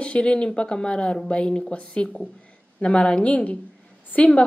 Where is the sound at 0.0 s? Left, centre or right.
Left.